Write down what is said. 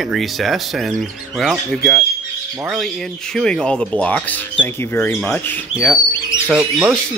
Recess, and well, we've got Marley in chewing all the blocks. Thank you very much. Yeah. So most of